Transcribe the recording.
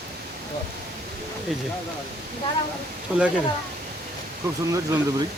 এই যে চলে একেবারে। খুব সুন্দর ঝুলন্ত ব্রিজ।